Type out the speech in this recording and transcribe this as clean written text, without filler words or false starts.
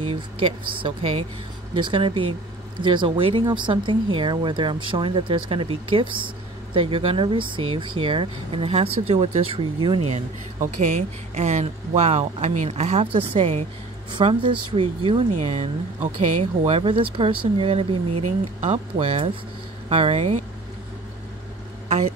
Gifts, okay? There's a waiting of something here where I'm showing that there's going to be gifts that you're going to receive here, and it has to do with this reunion, okay? And wow, I mean, I have to say, from this reunion, okay, whoever this person you're going to be meeting up with, all right,